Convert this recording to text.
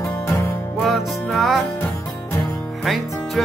What's not? Ain't the